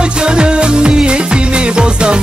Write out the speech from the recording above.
Canım, niyetimi bozamam.